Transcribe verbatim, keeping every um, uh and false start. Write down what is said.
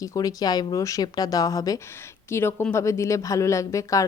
কী করে কি আইব্রো শেপটা দেওয়া হবে, কীরকমভাবে দিলে ভালো লাগবে, কার।